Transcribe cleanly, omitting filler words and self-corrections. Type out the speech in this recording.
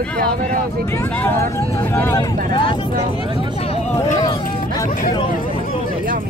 Povero, sei primi giorni, era in imbarazzo.